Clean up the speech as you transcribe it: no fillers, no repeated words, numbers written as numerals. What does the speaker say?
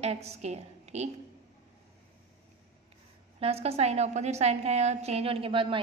X square, ठीक। Plus का sign opposite sign का है, चेंज होने के बाद।